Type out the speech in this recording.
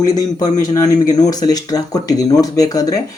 ಉಳಿದ ಇನ್ಫಾರ್ಮೇಷನ್ ನಾನು ನಿಮಗೆ ನೋಟ್ಸಲ್ಲಿ ಎಕ್ಸ್ಟ್ರಾ ಕೊಟ್ಟಿದ್ದೀನಿ. ನೋಟ್ಸ್ ಬೇಕಾದರೆ.